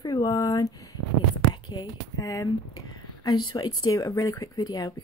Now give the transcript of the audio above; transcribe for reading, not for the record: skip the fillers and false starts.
Everyone, it's Becky. I just wanted to do a really quick video.